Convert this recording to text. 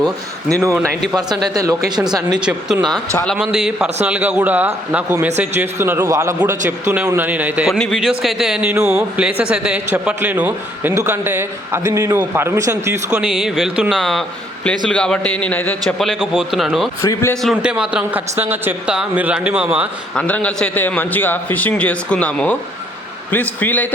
నేను 90% అయితే లొకేషన్స్ అన్నీ చెప్తున్నా. చాలామంది పర్సనల్గా కూడా నాకు మెసేజ్ చేస్తున్నారు, వాళ్ళకు కూడా చెప్తూనే ఉన్నా. నేనైతే కొన్ని వీడియోస్కి అయితే నేను ప్లేసెస్ అయితే చెప్పట్లేను, ఎందుకంటే అది నేను పర్మిషన్ తీసుకొని వెళ్తున్న ప్లేసులు కాబట్టి నేనైతే చెప్పలేకపోతున్నాను. ఫ్రీ ప్లేసులు ఉంటే మాత్రం ఖచ్చితంగా చెప్తా, మీరు రండి మామ, అందరం కలిసి అయితే మంచిగా ఫిషింగ్ చేసుకుందాము. ప్లీజ్ ఫీల్ అయితే.